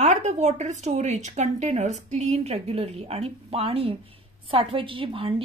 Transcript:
Are the water storage containers cleaned regularly? आणि पाणी साठवायची जी भांडी.